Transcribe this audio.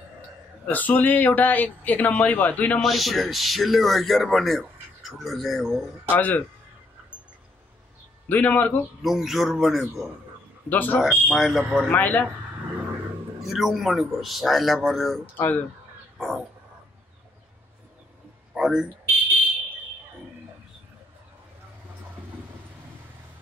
सोले एउटा एक नम्बरी भयो, दुई नम्बरी सेले होइकर बन्यो ठुलो चाहिँ हो। हजुर। दुई नम्बरको लुङसुर बनेको। दोस्रो माइला पर्यो। माइला। इरुङ भनेको साइला पर्यो। हजुर। अनि।